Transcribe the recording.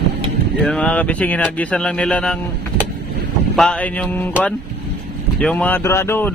Yan mga kabising, hinagisan lang nila ng pain yung kuan, yung mga dorado.